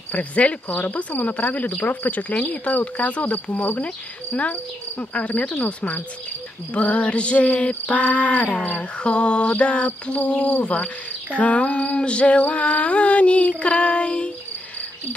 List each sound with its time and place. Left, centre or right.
0.1 s speech: left
5.1 s female singing: left